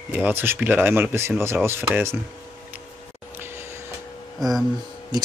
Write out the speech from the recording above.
Ja, zur Spielerei mal ein bisschen was rausfräsen. Wie